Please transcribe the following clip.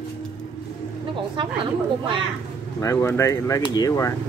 Nó còn sống mà nó không bung à. Lại quên đây, lấy cái dĩa qua.